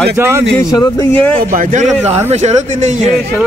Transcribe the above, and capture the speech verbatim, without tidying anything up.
भाईजान ये शरत नहीं है। भाईजान रमजान में शरत ही नहीं है।